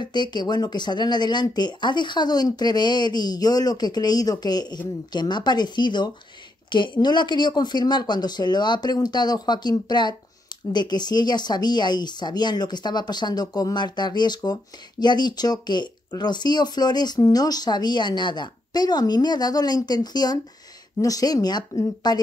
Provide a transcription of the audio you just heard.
Que bueno, que saldrán adelante. Ha dejado entrever, y yo lo que he creído que me ha parecido, que no lo ha querido confirmar cuando se lo ha preguntado Joaquín Prat, de que si ella sabía y sabían lo que estaba pasando con Marta Riesco, y ha dicho que Rocío Flores no sabía nada. Pero a mí me ha dado la intención, no sé, me ha parecido.